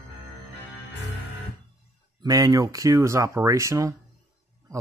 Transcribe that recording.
Manual Q is operational.